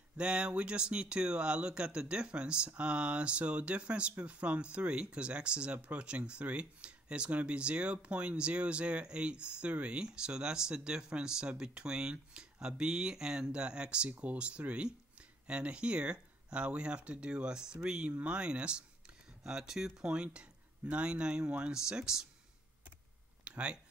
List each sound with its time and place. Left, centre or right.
0.2 s speech: right
23.4 s speech: right